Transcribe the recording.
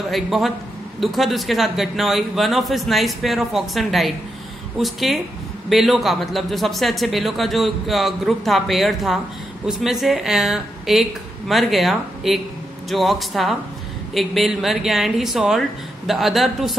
एक बहुत दुखद उसके साथ घटना हुई। One of his nice pair of oxen died. उसके बेलों का, मतलब जो सबसे अच्छे बेलों का जो ग्रुप था, पेयर था, उसमें से एक मर गया, एक जो ऑक्स था, एक बेल मर गया। And he sold the other to.